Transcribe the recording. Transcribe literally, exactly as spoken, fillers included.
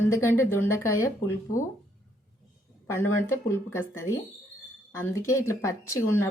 ఎందుకంటే దొండకాయ పులుపు పండు పండితే పులుపుకి వస్తుంది. అందుకే ఇట్లా పచ్చిగా ఉన్న.